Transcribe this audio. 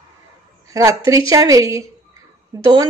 रात्रीच्या वेळी 2.